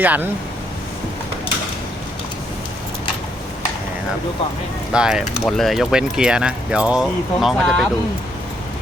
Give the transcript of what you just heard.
ยัน นี่ครับ ดูกล่องให้ ได้หมดเลยยกเว้นเกียร์นะ เดี๋ยวน้องก็จะไปดู